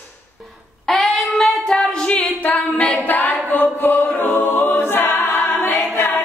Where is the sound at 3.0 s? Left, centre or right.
Left.